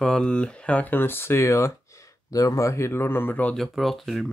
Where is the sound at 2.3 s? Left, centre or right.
Left.